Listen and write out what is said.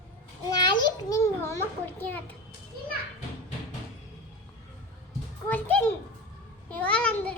ನಾಳೆಗೆ ನಿಂಗೆ ಹೋಮ್ವರ್ಕ್ ಕೊಡ್ತೀನಿ ಅಂತ ಕೊಡ್ತೀನಿ. ಇವಾಗ ಅಂದ್ರೆ.